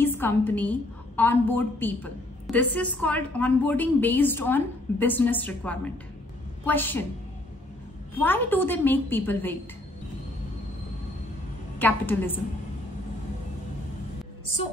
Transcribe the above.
Company onboard people. This is called onboarding based on business requirement. Question: why do they make people wait? Capitalism. So